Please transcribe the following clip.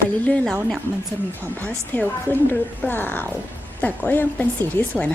ไปเรื่อยๆแล้วเนี่ยมันจะมีความพาสเทลขึ้นหรือเปล่า แต่ก็ยังเป็นสีที่สวยนะ